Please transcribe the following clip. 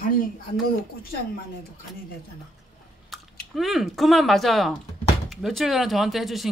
간이 안 넣어도 고추장만 해도 간이 되잖아. 그 맛 맞아요. 며칠 전에 저한테 해주신.